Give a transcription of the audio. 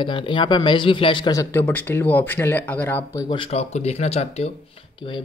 यहाँ पर मैच भी फ्लैश कर सकते हो, बट स्टिल वो ऑप्शनल है। अगर आप एक बार स्टॉक को देखना चाहते हो कि भाई।